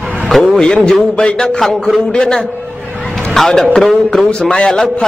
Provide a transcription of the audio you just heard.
គ្រូរៀនយូរពេកហ្នឹងខឹងគ្រូទៀតណា ឲ្យតែគ្រូសម័យឥឡូវ។